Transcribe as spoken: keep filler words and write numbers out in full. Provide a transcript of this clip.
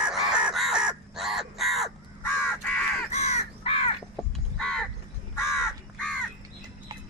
(no speech)